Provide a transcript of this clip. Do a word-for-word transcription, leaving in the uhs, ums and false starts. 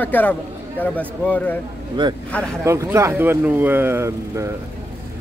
كرهبة كرهبة sport. حرحرة. donc تلاحظوا انه.